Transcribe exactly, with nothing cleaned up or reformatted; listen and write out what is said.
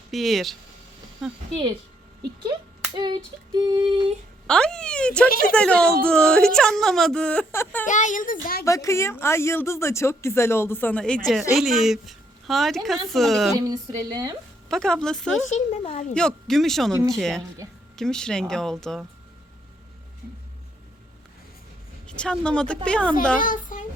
Bir. Bir, iki, üç, bitti. Ay çok güzel oldu. Hiç anlamadı. Ya Yıldız daha güzel. Bakayım. Ay Yıldız da çok güzel oldu sana Ece, Elif. Hemen senin de Harikasın. kremini sürelim. Bak ablası. Yeşil mi mavi mi? Yok, gümüş onunki. Gümüş rengi. Gümüş rengi oldu. Hiç anlamadık bir anda. Sarı alsan.